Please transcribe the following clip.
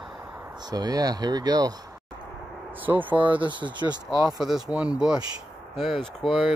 So yeah, here we go. So far, this is just off of this one bush. There is quite